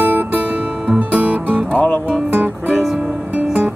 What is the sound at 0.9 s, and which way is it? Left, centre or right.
Music, right.